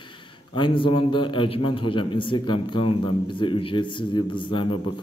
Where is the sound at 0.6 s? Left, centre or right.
Centre.